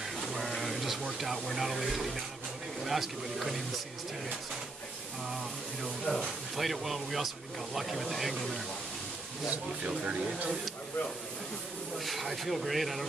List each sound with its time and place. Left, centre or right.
0.0 s a sound: centre
1.2 s speech: centre
6.1 s speech: left
6.5 s speech: centre
9.5 s speech: right
12.0 s speech: centre